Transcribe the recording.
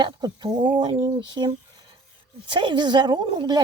Тоненьким. Цей візерунок для